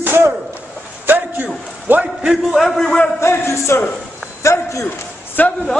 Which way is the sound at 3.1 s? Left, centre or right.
Left.